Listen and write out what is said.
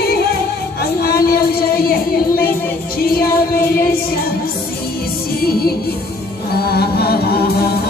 海，啊，流着眼泪，只要被人笑嘻嘻。啊。